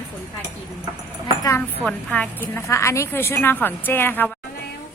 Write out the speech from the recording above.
ฝนพากิน ในการฝนพากินนะคะ อันนี้คือชุดนอนของเจ้นะคะ แล้ว